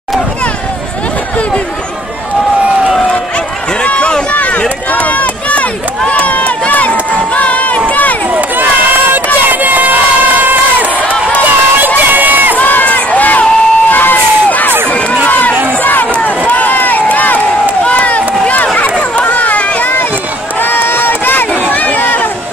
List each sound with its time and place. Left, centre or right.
3.8 s run: left
9.1 s crowd: right
12.1 s run: right
12.5 s crowd: left
15.2 s run: left
15.8 s crowd: left
16.1 s run: left